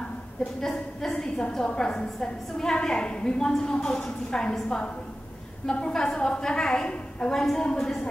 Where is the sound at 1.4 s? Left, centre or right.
Centre.